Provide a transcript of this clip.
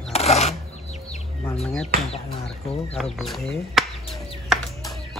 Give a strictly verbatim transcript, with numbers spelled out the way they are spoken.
Menenge tumpak narko karo mboke.